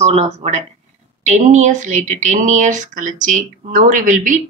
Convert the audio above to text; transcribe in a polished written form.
ஓனர்ஸோட. 10 years later, 10 years கழிச்சு, Noori will be.